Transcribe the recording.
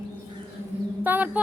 তো আমার।